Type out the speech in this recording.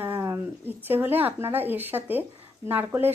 ইচ্ছে হলে আপনারা এর সাথে নারকলের